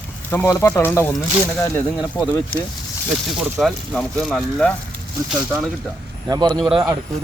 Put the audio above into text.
ഇഷ്ടംപോലെ പട്ടകളുണ്ടാവും, ഒന്നും ചെയ്യുന്ന കാര്യമില്ല. ഇതിങ്ങനെ പൊത വെച്ച് വെച്ച് കൊടുത്താൽ നമുക്ക് നല്ല റിസൾട്ടാണ് കിട്ടുക. ഞാൻ പറഞ്ഞു ഇവിടെ അടുത്ത്.